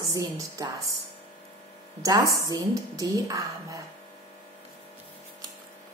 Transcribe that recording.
Sind das? Das sind die Arme.